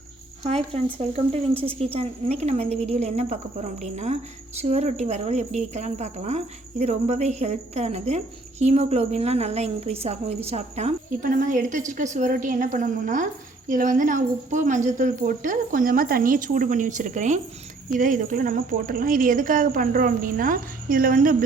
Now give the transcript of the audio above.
Hi friends, welcome to Vinchy's Kitchen. இன்றைக்கி நம்ம இந்த வீடியோவில் என்ன பார்க்க போகிறோம் அப்படின்னா, சுவரொட்டி வறுவல் எப்படி வைக்கலாம்னு பார்க்கலாம். இது ரொம்பவே ஹெல்த்தானது. ஹீமோக்ளோபின்லாம் நல்லா இன்க்ரீஸ் ஆகும் இது சாப்பிட்டா. இப்போ நம்ம எடுத்து வச்சுருக்க சுவரொட்டி என்ன பண்ணணும்னா, இதில் வந்து நான் உப்பு மஞ்சத்தூள் போட்டு கொஞ்சமாக தண்ணியை சூடு பண்ணி வச்சுருக்கிறேன். இதை இதுக்குள்ளே நம்ம போட்டுடலாம். இது எதுக்காக பண்ணுறோம் அப்படின்னா, இதில் வந்து